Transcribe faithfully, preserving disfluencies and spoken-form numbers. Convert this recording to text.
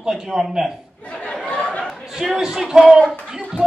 Like you're on meth. Seriously, Carl, do you play?